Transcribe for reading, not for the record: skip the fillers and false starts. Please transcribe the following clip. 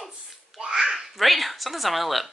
Right? Something's on my lip.